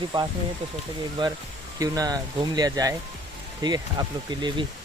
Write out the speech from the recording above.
पास में है तो सोचा कि एक बार क्यों ना घूम लिया जाए, ठीक है, आप लोग के लिए भी।